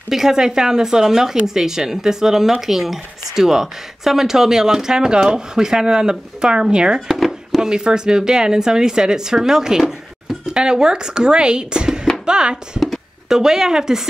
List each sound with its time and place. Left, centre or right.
0.1 s speech: centre
7.1 s a sound: centre
7.6 s speech: centre